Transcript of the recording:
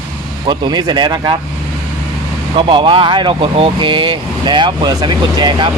กดตรงนี้เสร็จแล้วนะครับ ก็บอกว่าให้เรากดโอเค แล้วเปิดสวิตช์กุญแจครับ